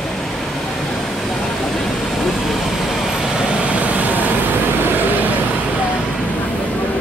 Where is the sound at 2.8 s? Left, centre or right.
Centre; by 5.3 s right.